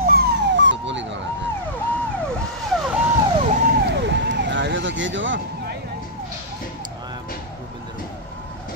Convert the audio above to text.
તો પોલીસ વાળા છે. આવે તો કહેજો. હા, ભૂપેન્દ્ર.